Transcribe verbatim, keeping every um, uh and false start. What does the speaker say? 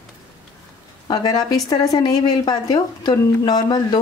अगर आप इस तरह से नहीं बेल पाते हो तो नॉर्मल दो।